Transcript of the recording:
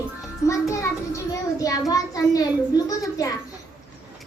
मध्यरात्रीची वेळ होती. आभाळात चांदण्या लुकलुकत होत्या.